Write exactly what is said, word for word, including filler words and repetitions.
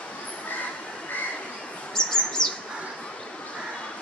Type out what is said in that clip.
(no speech)